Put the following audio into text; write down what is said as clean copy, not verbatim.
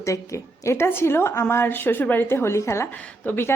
প্রত্যেককে। এটা ছিল আমার শ্বশুরবাড়িতে হোলি খেলা। তো বিকাল।